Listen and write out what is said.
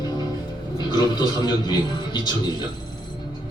그로부터 3년 뒤인 2001년.